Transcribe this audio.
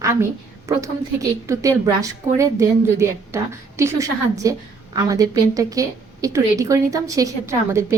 আমি প্রথম থেকে একটু তেল ব্রাশ করে দেন যদি একটা টিস্যুর সাহায্যে আমাদের প্যানটাকে একটু রেডি করে নিতাম, সেক্ষেত্রে আমাদের।